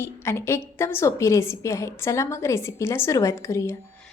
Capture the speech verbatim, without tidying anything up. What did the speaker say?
आणि एकदम सोपी रेसिपी आहे. चला मग रेसिपीला सुरुवात करूया.